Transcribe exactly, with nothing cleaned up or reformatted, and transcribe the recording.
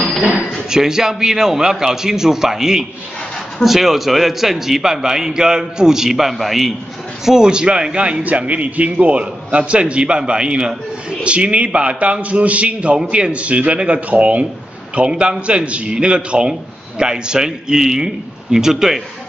选项 B 呢，我们要搞清楚反应，所以有所谓的正极半反应跟负极半反应。负极半反应刚刚已经讲给你听过了，那正极半反应呢？请你把当初锌铜电池的那个铜，铜当正极，那个铜改成银，你就对了。